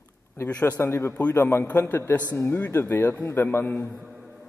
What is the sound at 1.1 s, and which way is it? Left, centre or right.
A man's voice, left.